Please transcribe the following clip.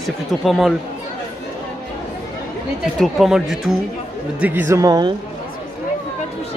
C'est plutôt pas mal. Plutôt pas mal du tout. Le déguisement.